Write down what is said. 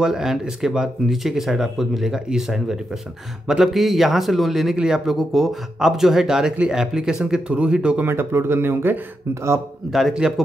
And इसके बाद नीचे की साइड आपको मिलेगा ई साइन वेरिफिकेशन। मतलब कि यहाँ से लोन लेने के लिए आप लोगों को अब जो है डायरेक्टली एप्लीकेशन के थ्रू ही डॉक्यूमेंट अपलोड करने होंगे। आप डायरेक्टली आपको।